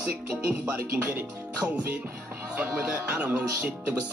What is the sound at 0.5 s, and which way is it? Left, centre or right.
Music, right.